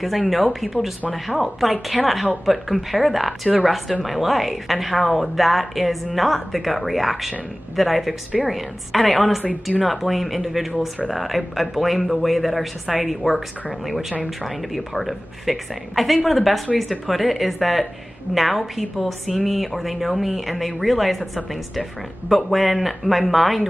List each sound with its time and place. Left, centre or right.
0.0 s speech: centre
14.4 s speech: centre
22.3 s speech: centre